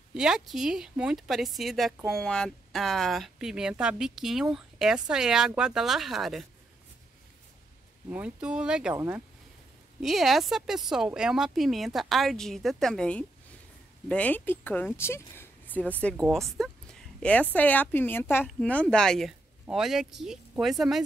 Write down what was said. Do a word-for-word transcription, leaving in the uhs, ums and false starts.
E aqui, muito parecida com a, a pimenta biquinho, essa é a Guadalajara. Muito legal, né? E essa, pessoal, é uma pimenta ardida também, bem picante, se você gosta. Essa é a pimenta nandaia. Olha que coisa mais